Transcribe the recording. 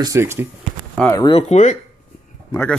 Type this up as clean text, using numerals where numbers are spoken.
60. All right, real quick, like I